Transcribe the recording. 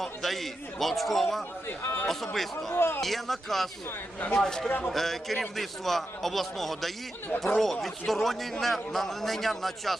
ДАІ Волчкова особисто. Є наказ керівництва обласного ДАІ про відсторонення на час.